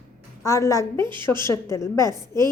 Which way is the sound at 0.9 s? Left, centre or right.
Centre.